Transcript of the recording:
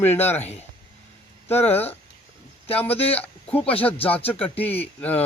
मिळणार आहे. तर त्यामध्ये खूप अशा जाचक अटी.